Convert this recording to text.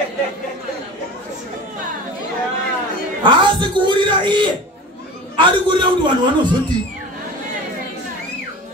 Haasi kuhurira iye, ari kuhurira kuti vanhu vanozoti.